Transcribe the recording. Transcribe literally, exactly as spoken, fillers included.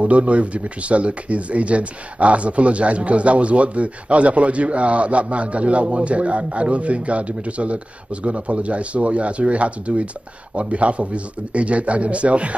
We don't know if Dimitri Seluk, his agent, uh, has apologized, because that was what the that was the apology uh, that man Guardiola wanted, and I don't think uh, Dimitri Seluk was going to apologize. So yeah, Toure had to do it on behalf of his agent and himself.